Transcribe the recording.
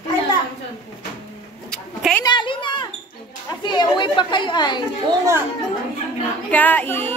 Kain na, Alina! Kasi uwi pa kayo ay. Oo nga. Kain.